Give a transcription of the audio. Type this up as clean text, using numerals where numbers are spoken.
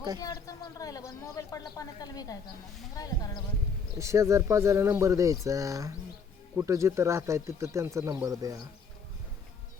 होती अडचण म्हणून राहिलं, पण मोबाईल पडला पाण्यात, त्याला मी काय करणार? मग राहिलं कार्ड बंद. शेजार पाजारा नंबर द्यायचा, कुठं जिथं राहताय तिथं त्यांचा नंबर द्या.